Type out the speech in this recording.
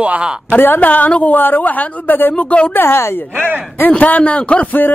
Ahaa. Aryaadhaha, anigu Waare waxaan u begay mugow dhahaayay intaanaan kor fiirin.